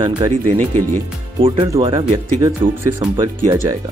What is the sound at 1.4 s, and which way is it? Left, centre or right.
Speech, right.